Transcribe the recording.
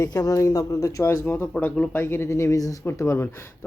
দেখে আপনারা কিন্তু আপনাদের চয়েস মতো প্রোডাক্টগুলো পাইকারিতে নিয়ে বিজনেস করতে পারবেন। তো।